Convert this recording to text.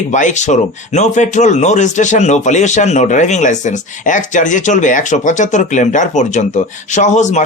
Bike showroom. No petrol, no registration, no pollution, no driving licence. এক চার্জে চলবে 175 kilometre পর্যন্ত। সহজ।